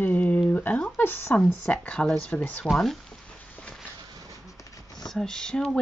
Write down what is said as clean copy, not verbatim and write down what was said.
To almost sunset colours for this one. So shall